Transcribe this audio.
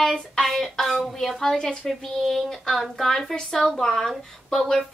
Guys, we apologize for being gone for so long, but we're